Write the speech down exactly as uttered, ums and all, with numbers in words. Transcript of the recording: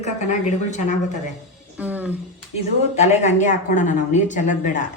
ಹಾಕೋಣ, ಗಿಡಗಳು ಚೆನ್ನಾಗ್ ಬರ್ತದೆ. ಹ್ಮ್. ಇದು ತಲೆಗೆ ಹಂಗೆ ಹಾಕೋಣ ನಾವು, ನೀರು ಚೆಲ್ಲೋದ್ ಬೇಡ.